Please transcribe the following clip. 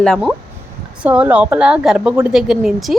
వెళ్ళాము. సో లోపల గర్భగుడి దగ్గర నుంచి.